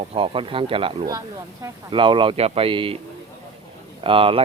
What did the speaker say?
พค่อนข้างจะละหลวม ละหลวมใช่ค่ะ เราจะไป ไล่